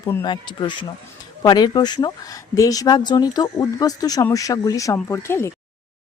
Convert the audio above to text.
একটি প্রশ্ন। পরের প্রশ্ন, দেশভাগজনিত উদ্বস্তু সমস্যাগুলি সম্পর্কে লেখ।